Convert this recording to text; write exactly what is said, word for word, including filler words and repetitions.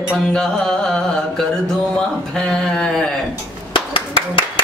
पंगा कर दूं मैं।